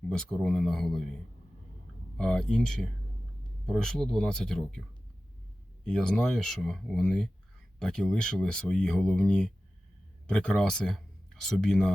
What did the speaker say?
Без корони на голові. А інші пройшло 12 років. І я знаю, що вони так і лишили свої головні прикраси собі на.